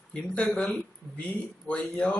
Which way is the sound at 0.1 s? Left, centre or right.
Centre.